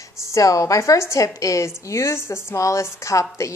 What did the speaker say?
So my first tip is use the smallest cup that